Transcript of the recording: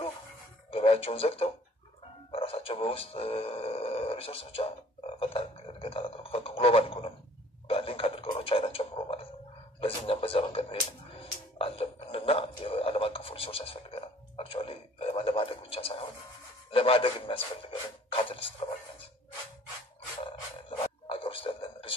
ገበያቸውን ዘግተው በራሳቸው በውስጥ resource ብቻ ፈጣን እድገት አድርገው ከ global economy ጋር link አድርገው ነው፣ ቻይናን ጨምሮ ማለት ነው። ስለዚህ እኛም በዛ መንገድ መሄድ አለብን እና የዓለም አቀፉ resource ያስፈልገናል። Actually ለማደግ ብቻ ሳይሆን ለማደግ የሚያስፈልገንን catalyst ለማግኘት ሀገር ውስጥ ያለን።